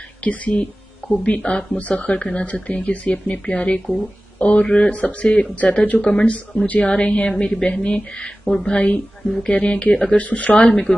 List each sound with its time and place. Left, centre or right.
0.2 s speech: left
8.6 s speech: left